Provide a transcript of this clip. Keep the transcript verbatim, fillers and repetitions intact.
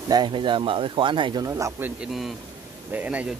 Đây, bây giờ mở cái khóa này cho nó lọc lên trên bể này cho.